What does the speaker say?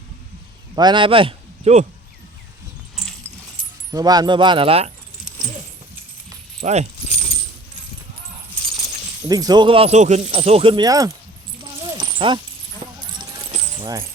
ไปนายไป ชู เมือบ้าน เมือบ้านอะละ ไป ดึงโซ่ขึ้น เอาโซ่ขึ้น เอาโซ่ขึ้นไปยัง ฮะ ไป